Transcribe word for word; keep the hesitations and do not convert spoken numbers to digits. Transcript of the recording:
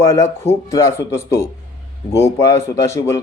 गोपाळला खूप त्रास होत असतो. गोपाळ स्वतःशी बोलत.